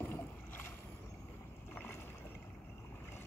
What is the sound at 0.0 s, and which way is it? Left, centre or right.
Boat, left.